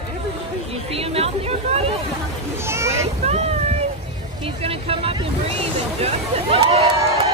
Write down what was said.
You see him out there, buddy? Wave bye. He's going to come up and breathe in just a second.